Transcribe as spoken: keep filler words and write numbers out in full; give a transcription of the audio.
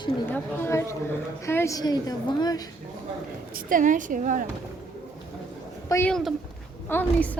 Yapar. Her şey de var. Cidden her şey var ama. Bayıldım. Al Nisa.